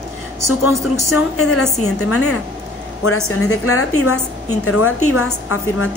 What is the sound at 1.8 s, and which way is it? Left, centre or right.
A woman's voice, left.